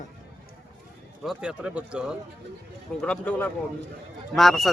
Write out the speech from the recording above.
रथयात्रेबद्दल programme ठेवला बुवा मी. महाप्रसाद.